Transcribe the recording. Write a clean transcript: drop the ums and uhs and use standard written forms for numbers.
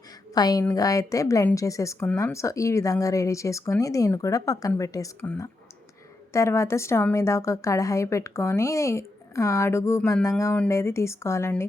ఫైన్గా అయితే బ్లెండ్ చేసేసుకుందాం. సో ఈ విధంగా రెడీ చేసుకొని దీన్ని కూడా పక్కన పెట్టేసుకుందాం. తర్వాత స్టవ్ మీద ఒక కడాయి పెట్టుకొని అడుగు మందంగా ఉండేది తీసుకోవాలండి.